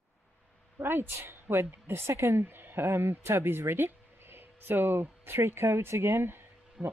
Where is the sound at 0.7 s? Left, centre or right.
Right.